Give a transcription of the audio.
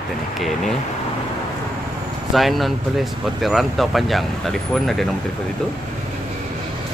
Okey, ni Zainon Palace Hotel Rantau Panjang. Telefon ada nombor telefon situ.